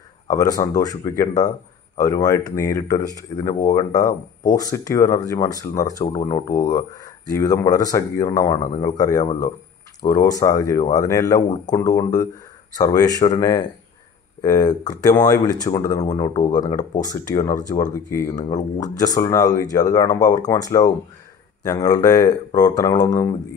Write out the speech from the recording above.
അവരെ സന്തോഷിപ്പിക്കേണ്ട, അവരുമായിട്ട് നേരിട്ടൊരു ഇതിന് പോകണ്ട. പോസിറ്റീവ് എനർജി മനസ്സിൽ നിറച്ചുകൊണ്ട് മുന്നോട്ട് പോവുക. ജീവിതം വളരെ സങ്കീർണമാണ്, നിങ്ങൾക്കറിയാമല്ലോ ഓരോ സാഹചര്യവും. അതിനെല്ലാം ഉൾക്കൊണ്ടുകൊണ്ട് സർവേശ്വരനെ കൃത്യമായി വിളിച്ചുകൊണ്ട് നിങ്ങൾ മുന്നോട്ട് പോവുക. നിങ്ങളുടെ പോസിറ്റീവ് എനർജി വർദ്ധിക്കുകയും നിങ്ങൾ ഊർജ്ജസ്വലനാകുകയും ചെയ്യും. അത് കാണുമ്പോൾ അവർക്ക് മനസ്സിലാവും ഞങ്ങളുടെ പ്രവർത്തനങ്ങളൊന്നും.